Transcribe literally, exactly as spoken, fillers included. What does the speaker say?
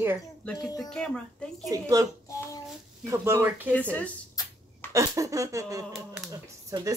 Here. Look at the camera. Thank you. See, blow, blow her kisses. Kisses. Oh. So this.